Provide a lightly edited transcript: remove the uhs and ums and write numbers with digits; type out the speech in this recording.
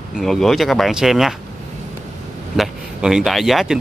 Rồi gửi cho các bạn xem nha. Đây, còn hiện tại giá trên.